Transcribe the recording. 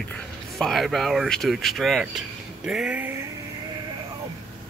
5 hours to extract. Damn.